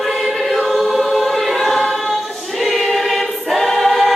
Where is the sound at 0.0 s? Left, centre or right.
Centre.